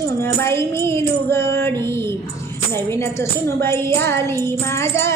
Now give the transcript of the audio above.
सुनबाई मी लुगडी, नवीनच सुनबाई आली माझ्या.